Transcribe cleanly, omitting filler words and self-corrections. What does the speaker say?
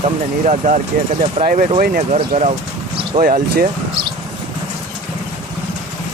તમને નિરાધાર કે કદાચ પ્રાઇવેટ હોય ને ઘર ઘરાવ તોય હાલશે.